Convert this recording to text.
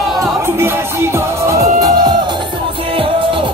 준비하시고.